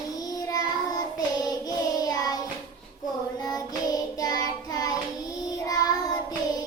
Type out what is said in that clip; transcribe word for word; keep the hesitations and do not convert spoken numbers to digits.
राहते गे आई? कोण गे त्या ठाई राहते?